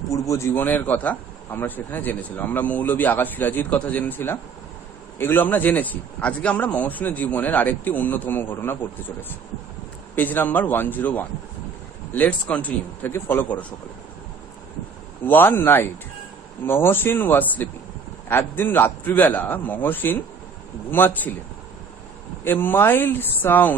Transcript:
পূর্ব জীবনের কথা আমরা সেখানে জেনেছিলাম। আমরা মৌলবী আগা সিরাজির কথা জেনেছিলাম, এগুলো আমরা জেনেছি। আজকে আমরা মহসিনের জীবনের আরেকটি অন্যতম ঘটনা পড়তে চলেছি। Page number 101. Let's continue থেকে ফলো করো সকলে। One night Mohsin was sleeping. একদিন রাত্রিবেলা মহসিন ঘুমাচ্ছিলেন। A mild sound.